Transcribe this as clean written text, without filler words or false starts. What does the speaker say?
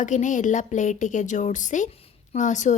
ಹಾಗೆಯೇ ಎಲ್ಲ ಪ್ಲೇಟಿಗೆ ಜೋಡಿಸಿ. ಸೊ.